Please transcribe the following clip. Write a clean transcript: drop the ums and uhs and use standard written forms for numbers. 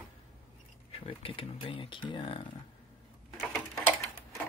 Deixa eu ver porque que não vem aqui a...